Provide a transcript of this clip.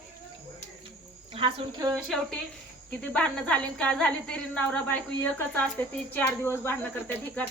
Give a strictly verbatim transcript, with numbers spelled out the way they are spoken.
हसून खेळून शेवटी किती भांडणं झाली आणि काय झाली तरी नवरा बायको एकच असते. ती चार दिवस भांडणं करतात, ही करतात.